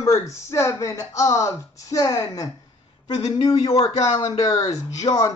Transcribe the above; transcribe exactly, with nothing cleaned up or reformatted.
Numbered seven of ten for the New York Islanders, John.